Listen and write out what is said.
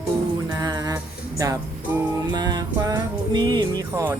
ปูนา จับปูมาคว้าปูนี่มีคอร์ด